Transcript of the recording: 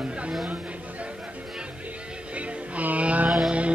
I.